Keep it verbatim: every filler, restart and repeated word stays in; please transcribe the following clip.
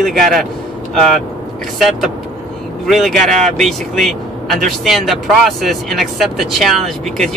Gotta uh, accept the, really gotta basically understand the process and accept the challenge, because you